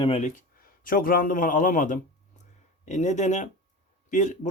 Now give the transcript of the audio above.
Denemelik. Çok randıman alamadım. Nedeni bir.